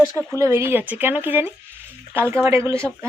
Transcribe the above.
আজকে খুলে বেরিয়ে যাচ্ছে কেন কি জানি। কালকে আবার এগুলো সব।